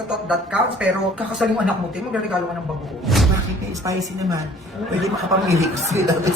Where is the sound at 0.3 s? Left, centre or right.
Centre.